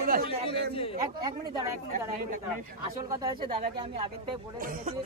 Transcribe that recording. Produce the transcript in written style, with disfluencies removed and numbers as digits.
এক মিনিট দাঁড়া, এক মিনিট দাঁড়া, এক মিনিট দাঁড়া। আসল কথা হচ্ছে দাদাকে আমি আগের থেকে বলে রেখেছি।